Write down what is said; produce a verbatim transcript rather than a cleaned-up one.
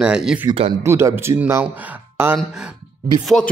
If you can do that between now and before.